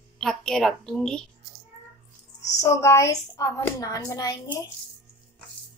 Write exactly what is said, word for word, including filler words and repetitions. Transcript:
ढक के रख दूंगी। सो गाइस, अब हम नान बनाएंगे।